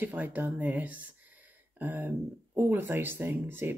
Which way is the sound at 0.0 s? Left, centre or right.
Right.